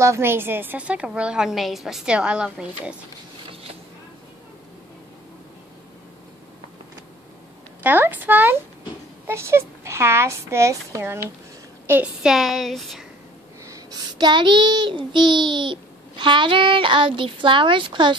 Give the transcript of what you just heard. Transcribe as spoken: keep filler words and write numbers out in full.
Love mazes. That's like a really hard maze, but still, I love mazes. That looks fun. Let's just pass this. Here, let me. It says, study the pattern of the flowers closely.